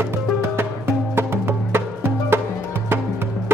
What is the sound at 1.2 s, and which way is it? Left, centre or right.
Music, right.